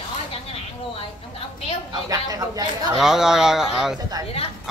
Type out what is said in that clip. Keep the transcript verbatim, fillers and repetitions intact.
Rồi rồi rồi rồi.